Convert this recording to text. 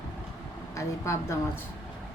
আর এই পাবদা মাছ।